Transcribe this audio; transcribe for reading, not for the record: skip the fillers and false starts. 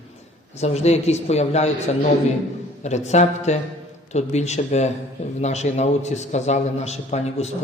Завжди якісь появляються нові рецепти. Тут більше би в нашій науці сказали наші пані.